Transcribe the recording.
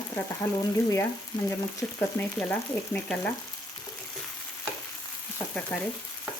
तर आता हलवून घेऊया, म्हणजे मग चिटकत नाही त्याला एकमेकाला अशा प्रकारे.